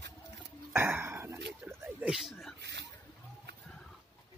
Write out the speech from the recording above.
Nandito na tayo, guys.